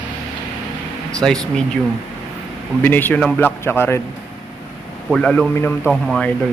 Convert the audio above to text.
Size medium. Combination ng black tsaka red. Full aluminum to mga idol.